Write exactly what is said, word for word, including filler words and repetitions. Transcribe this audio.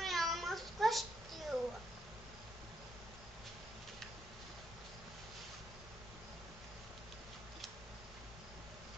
I almost squished you.